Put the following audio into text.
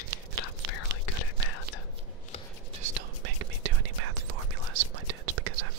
And I'm fairly good at math. Just don't make me do any math formulas, my dudes, because I